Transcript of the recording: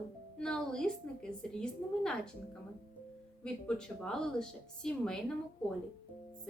Налисники з різними начинками. Відпочивали лише в сімейному колі.